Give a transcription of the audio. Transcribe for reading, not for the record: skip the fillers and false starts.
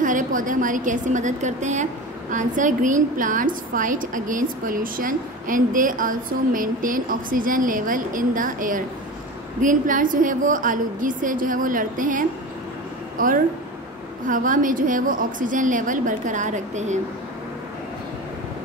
हरे पौधे हमारी कैसे मदद करते हैं? Answer, green plants fight against pollution and they also maintain oxygen level in the air. Green plants जो है वो आलूदगी से जो है वो लड़ते हैं और हवा में जो है वो ऑक्सीजन लेवल बरकरार रखते हैं।